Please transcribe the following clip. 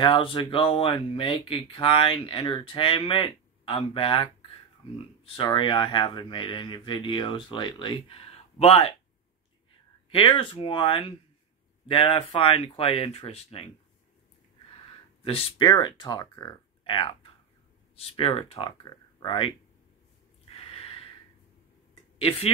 How's it going? Make It Kind Entertainment. I'm back. I'm sorry I haven't made any videos lately. But here's one that I find quite interesting. The Spirit Talker app. Spirit Talker, right? If you